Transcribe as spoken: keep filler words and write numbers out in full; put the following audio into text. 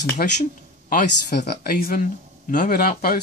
Contemplation, Ice Feather Aven, Nomad Outpost.